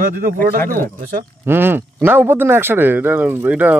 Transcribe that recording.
না উপর দিন একসাথে এটা।